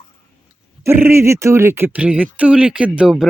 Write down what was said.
Привітуліки, привітуліки, доброго.